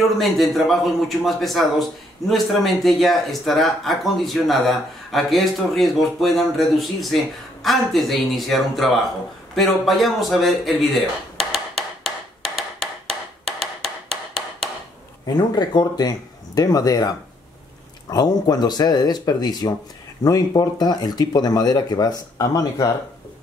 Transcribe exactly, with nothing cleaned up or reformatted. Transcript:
En trabajos mucho más pesados, nuestra mente ya estará acondicionada a que estos riesgos puedan reducirse antes de iniciar un trabajo. Pero vayamos a ver el video. En un recorte de madera, aun cuando sea de desperdicio, no importa el tipo de madera que vas a manejar.